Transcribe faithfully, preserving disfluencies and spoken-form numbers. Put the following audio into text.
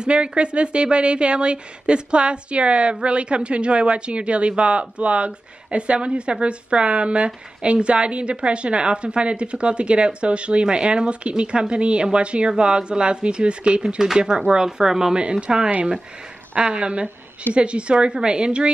Merry Christmas, Day by Day family. This past year, I've really come to enjoy watching your daily vlogs. As someone who suffers from anxiety and depression, I often find it difficult to get out socially. My animals keep me company, and watching your vlogs allows me to escape into a different world for a moment in time. Um, she said she's sorry for my injury.